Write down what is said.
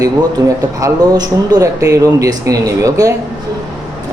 দিব, তুমি একটা ভালো সুন্দর একটা এরকম ড্রেস কিনে নেবে, ওকে?